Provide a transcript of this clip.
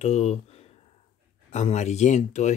Todo amarillento.